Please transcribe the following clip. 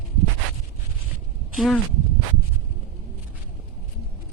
งาม